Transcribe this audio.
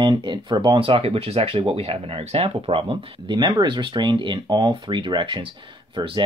And for a ball and socket, which is actually what we have in our example problem, the member is restrained in all three directions for Z,